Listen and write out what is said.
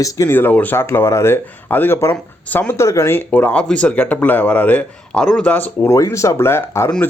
மிஸ்கின் இதில் ஒரு ஷாட்டில் வராரு. அதுக்கப்புறம் சமுத்திரக்கனி ஒரு ஆஃபீஸர் கெட்டப்பில் வராரு. அருள்தாஸ் ஒரு ஒயின் ஷாப்பில் அருண்.